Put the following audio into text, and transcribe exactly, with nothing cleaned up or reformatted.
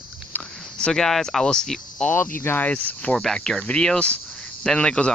So guys, I will see all of you guys for backyard videos. Then link goes.